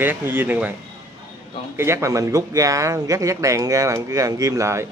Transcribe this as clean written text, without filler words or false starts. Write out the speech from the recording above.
Cái jack zin này các bạn. Cái jack mà mình rút ra, rút cái jack đèn ra bạn cứ ghim lại.